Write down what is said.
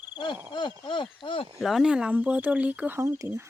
Lov niag las npua tuaj li kwj hoob tim no.